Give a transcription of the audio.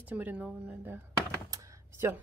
Маринованная, да. Все.